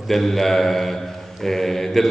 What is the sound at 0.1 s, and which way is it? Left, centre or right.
A man's voice, centre.